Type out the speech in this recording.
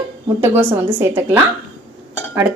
முட்டைகோஸை வந்து சேர்த்துக்கலாம். அடுத்து.